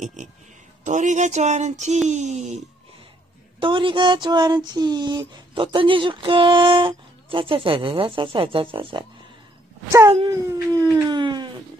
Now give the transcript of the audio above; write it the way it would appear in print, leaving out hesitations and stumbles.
또리가 좋아하는 치. 또리가 좋아하는 치. 또 던져줄까? 짜자자자자자자자자. 짠!